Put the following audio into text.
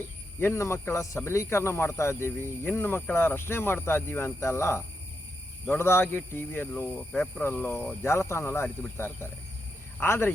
ಹೆಣ್ಣು ಮಕ್ಕಳ ಸಬಲೀಕರಣ ಮಾಡ್ತಾ ಇದ್ದೀವಿ, ಹೆಣ್ಣು ಮಕ್ಕಳ ರಕ್ಷಣೆ ಮಾಡ್ತಾ ಇದ್ದೀವಿ ಅಂತೆಲ್ಲ ದೊಡ್ಡದಾಗಿ ಟಿವಿಯಲ್ಲೋ ಪೇಪರಲ್ಲೋ ಜಾಲತಾಣಲ್ಲೋ ಅರಿತು ಬಿಡ್ತಾ ಇರ್ತಾರೆ. ಆದರೆ.